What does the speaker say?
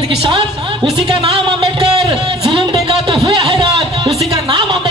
की शान, उसी का नाम आंबेडकर. जुलूम देखा तो हुए हैरान, उसी का नाम.